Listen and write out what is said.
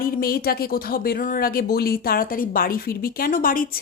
মেয়েটাকে কোথাও বেরোনোর আগে বলি তাড়াতাড়ি বাড়ি ফিরবি, কেন বাড়ির?